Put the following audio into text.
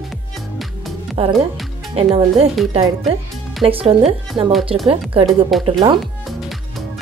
பாருங்கள், எண்ணெய் வந்து ஹீட் ஆகிடுது. நெக்ஸ்ட் வந்து நம்ம வச்சுருக்கிற கடுகு போட்டுடலாம்.